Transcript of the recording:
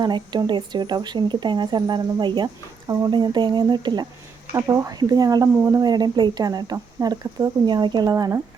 ഏറ്റവും ടേസ്റ്റ് കേട്ടോ. പക്ഷേ എനിക്ക് തേങ്ങ ചിരണ്ടാനൊന്നും വയ്യ, അതുകൊണ്ട് ഞാൻ തേങ്ങയൊന്നും ഇട്ടില്ല. അപ്പോൾ ഇത് ഞങ്ങളുടെ 3 പേരുടെയും പ്ലേറ്റാണ് കേട്ടോ. നടുക്കത്തത് കുഞ്ഞാവയ്ക്കുള്ളതാണ്.